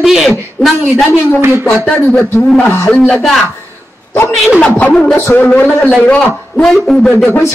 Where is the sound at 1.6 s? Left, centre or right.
Centre.